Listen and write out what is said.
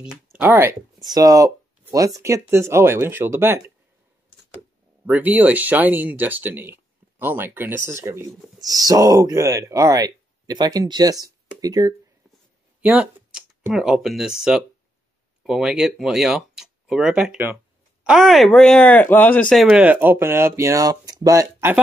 Alright, so let's get this. Oh wait, we can show the back. Reveal a Shining Destiny. Oh my goodness, this is gonna be so good. Alright, if I can just figure, you know, I'm gonna open this up. When I get, well, you know, we'll be right back to you. Alright, we're here. Well, I was gonna say we're gonna open it up, you know, but I